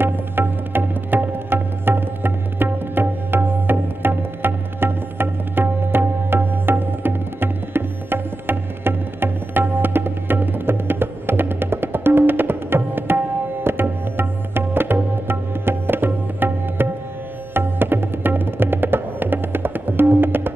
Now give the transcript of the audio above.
(no speech)